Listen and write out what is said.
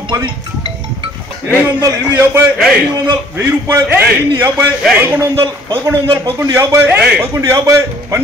10, 800, 850, 800, 1000 రూపాయలు, 1050, 1100, 1100, 1150, 1150.